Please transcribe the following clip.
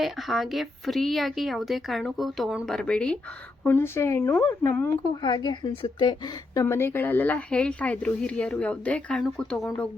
ಹಾಗೆ ಫ್ರೀಯಾಗಿ ಯಾವುದೇ ಕಾರಣಕ್ಕೂ ತೊಗೊಂಡು ಬರಬೇಡಿ. ಹುಣಸೆಹಣ್ಣು ನಮಗೂ ಹಾಗೆ ಅನಿಸುತ್ತೆ. ನಮ್ಮ ಮನೆಗಳಲ್ಲೆಲ್ಲ ಹೇಳ್ತಾಯಿದ್ರು ಹಿರಿಯರು, ಯಾವುದೇ ಕಾರಣಕ್ಕೂ ತೊಗೊಂಡೋಗಿ.